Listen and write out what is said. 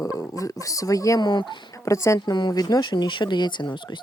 в своєму процентному відношенні, що дається носкості.